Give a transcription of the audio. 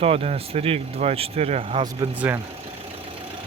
111 рік, 2,4 газ, бензин.